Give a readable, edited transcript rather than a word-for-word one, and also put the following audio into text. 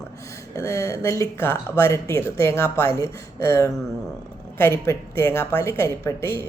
നെല്ലിക്ക വരട്ടിയത്, തേങ്ങാപ്പാൽ, കരിപ്പെട്ടി, തേങ്ങാപ്പാൽ, കരിപ്പെട്ടി.